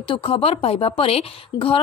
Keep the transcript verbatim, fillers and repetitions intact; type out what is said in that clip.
ଖବର ପାଇବା ପରେ ଘର।